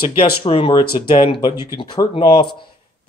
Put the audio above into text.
It's a guest room or it's a den, but you can curtain off.